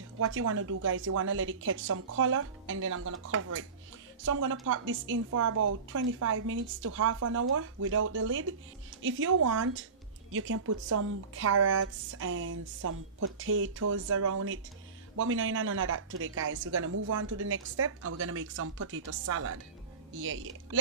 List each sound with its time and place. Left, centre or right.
0.2 s a woman's voice: right